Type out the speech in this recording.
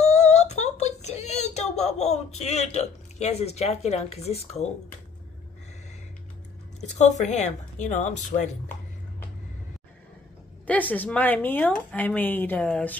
Papacito, Papacito. He has his jacket on because it's cold. It's cold for him. You know, I'm sweating. This is my meal. I made